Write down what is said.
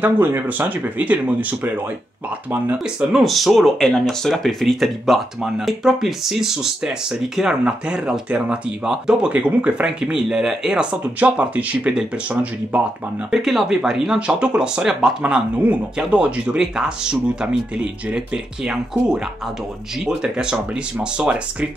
Anche uno dei miei personaggi preferiti nel mondo dei supereroi, Batman. Questa non solo è la mia storia preferita di Batman, è proprio il senso stesso di creare una terra alternativa, dopo che comunque Frank Miller era stato già partecipe del personaggio di Batman, perché l'aveva rilanciato con la storia Batman anno 1, che ad oggi dovrete assolutamente leggere, perché ancora ad oggi, oltre che essere una bellissima storia scritta